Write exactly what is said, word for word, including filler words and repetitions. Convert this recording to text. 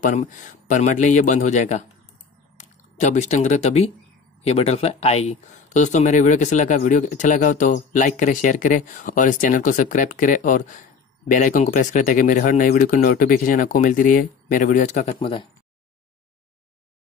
Permanently ये बंद हो जाएगा। जब स्टन करें तभी ये बटरफ्लाई आएगी। तो दोस्तों मेरे वीडियो कैसा लगा, वीडियो अच्छा लगा हो तो लाइक करें, शेयर करें और इस चैनल को सब्सक्राइब करें और बेल आइकन को प्रेस करें ताकि मेरे हर नई वीडियो की नोटिफिकेशन आपको मिलती रहे। मेरा वीडियो आज का खत्म होता है।